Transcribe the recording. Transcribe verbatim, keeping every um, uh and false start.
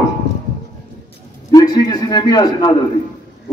Η εξήγηση είναι μία, συνάδελφοι.